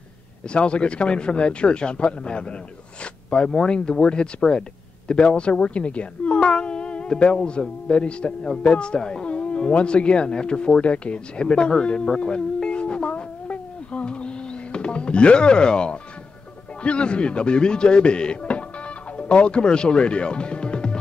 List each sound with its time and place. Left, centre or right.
0.5 s a woman's voice: left
12.6 s music: left
16.8 s a woman's voice: left